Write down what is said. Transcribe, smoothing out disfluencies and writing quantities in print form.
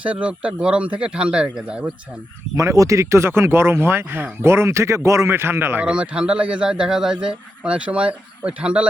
রোগটা গরম থেকে ঠান্ডা রেখে যায়, বুঝছেন? মানে অতিরিক্ত যখন গরম হয়, হ্যাঁ। গরম থেকে গরমে ঠান্ডা লাগে। গরমে ঠান্ডা লেগে যায়, দেখা যায় যে অনেক সময় ওই ঠান্ডা।